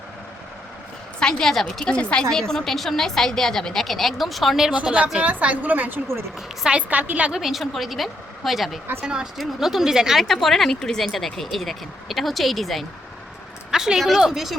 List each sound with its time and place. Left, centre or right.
1.2 s a woman's voice: centre
1.8 s speech: centre
4.7 s a woman's voice: right
7.3 s speech: centre
10.2 s speech: centre